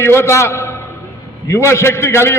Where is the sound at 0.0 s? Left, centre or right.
Left.